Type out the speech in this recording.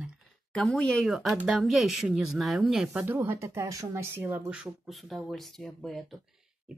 Кому я ее отдам, я еще не знаю. У меня и подруга такая, что носила бы шубку с удовольствием бы эту. И